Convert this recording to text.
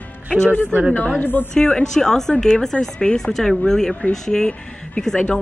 And she was just like knowledgeable too. And she also gave us our space, which I really appreciate because I don't